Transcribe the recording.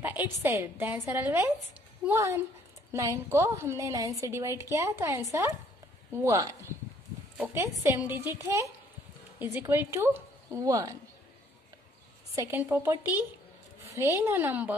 By itself, the answer always 1. 9 को हमने 9 से डिवाइड किया तो answer 1. Okay, same digit है, is equal to 1. Second property, when a number